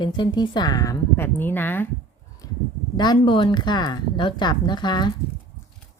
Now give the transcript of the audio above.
เป็นเส้นที่3แบบนี้นะ ด้านบนค่ะ เราจับนะคะ